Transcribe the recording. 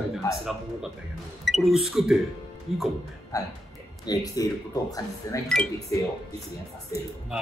みたいなスラップ多かったけど、これ薄くていいかもね。はい。着ていることを感じさせない快適性を実現させている。